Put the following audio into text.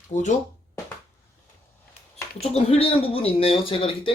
뭐죠? 조금 흘리는 부분이 있네요. 제가 이렇게.